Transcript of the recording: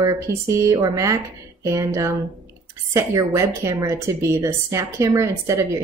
PC or Mac and set your web camera to be the snap camera instead of your